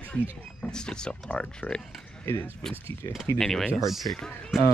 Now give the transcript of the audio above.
TJ. It's just a hard trick. It is, but it's TJ. He deserves a hard trick.